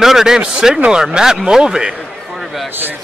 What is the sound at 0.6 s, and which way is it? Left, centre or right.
Speech, centre.